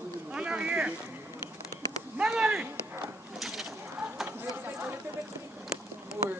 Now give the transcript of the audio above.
En arrière. Manuale.